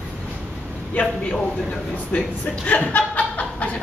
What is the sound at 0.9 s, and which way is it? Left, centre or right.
Speech, left.